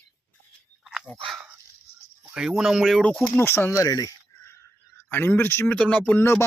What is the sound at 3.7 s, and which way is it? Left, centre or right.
Speech, left.